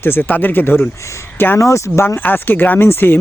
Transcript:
তাদেরকে ধরুন। কেন আজকে গ্রামীণ সিম।